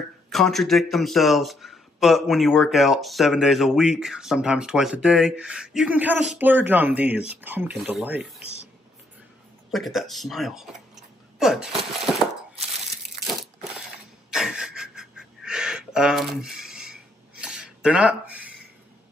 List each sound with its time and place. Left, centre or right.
0.3 s speech: centre
9.7 s speech: centre
14.3 s a sound: centre